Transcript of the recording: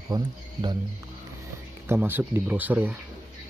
Dan kita masuk di browser ya.